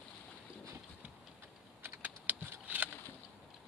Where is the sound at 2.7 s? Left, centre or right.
Right.